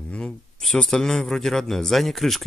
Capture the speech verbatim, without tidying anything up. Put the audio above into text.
Ну, все остальное вроде родное. Задняя крышка.